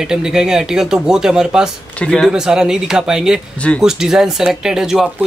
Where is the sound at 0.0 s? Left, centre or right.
Centre.